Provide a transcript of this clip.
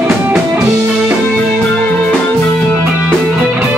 (no speech)